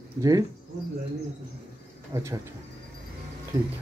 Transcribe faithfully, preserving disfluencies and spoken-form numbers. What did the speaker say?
जी, अच्छा अच्छा, ठीक है।